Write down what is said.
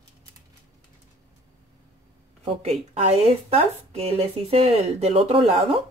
Ok, a estas que les hice del otro lado.